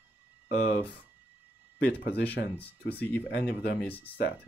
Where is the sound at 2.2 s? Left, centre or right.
Left.